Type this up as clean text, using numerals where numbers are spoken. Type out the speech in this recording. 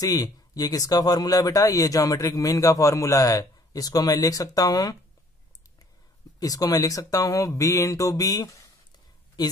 ये किसका फॉर्मूला है बेटा? ये ज्योमेट्रिक मीन का फॉर्मूला है। इसको मैं लिख सकता हूं B into B।